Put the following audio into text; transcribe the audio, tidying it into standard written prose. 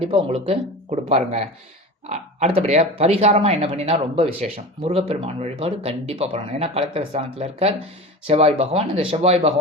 உங்களுக்கு கொடுப்பாருங்க. அடுத்தபடியாக பரிகாரமாக என்ன பண்ணினா ரொம்ப விசேஷம், முருகப்பெருமான் வழிபாடு கண்டிப்பாக பண்ணணும். ஏன்னா கலத்திர ஸ்தானத்தில் இருக்கார் செவ்வாய் பகவான். இந்த செவ்வாய் பகவான்.